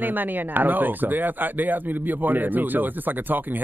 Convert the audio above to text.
Any money or not? I don't think so. They asked me to be a part of that too. No, it's just like a talking